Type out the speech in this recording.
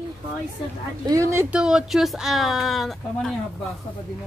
هاي 7. You need to choose an 8 حبة 7 دينار.